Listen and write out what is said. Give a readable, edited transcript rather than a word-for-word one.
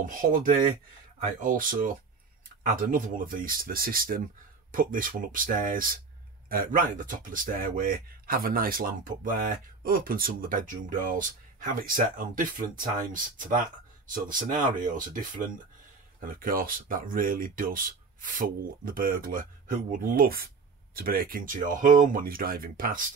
Holiday, I also add another one of these to the system, put this one upstairs, right at the top of the stairway, have a nice lamp up there, open some of the bedroom doors, have it set on different times to that, so the scenarios are different. And of course, that really does fool the burglar, who would love to break into your home when he's driving past.